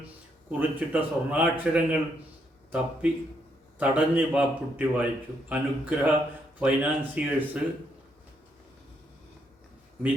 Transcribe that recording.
കുറിച്ചിട്ട സ്വർണാക്ഷരങ്ങൾ തപ്പി തടഞ്ഞ് ബാപ്പുട്ടി വായിച്ചു. അനുഗ്രഹ ഫൈനാൻസിയേഴ്സ്.